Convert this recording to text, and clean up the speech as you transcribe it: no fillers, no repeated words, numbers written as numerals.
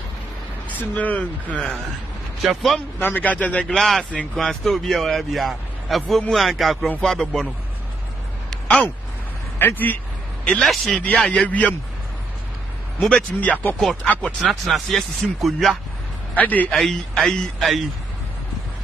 Snow nkoa. Hwɛ fam na meka kyerɛ sɛ glass nkoa store bi a ɛwɔ ha biara afuo mu a nka akorɔmfo abɛbɔ no. Ahu nti election deɛ a yɛawia mu mobɛtumi de akɔ court akɔtenatena ase asisi nkonnwa ɛde ayi ayi ayi.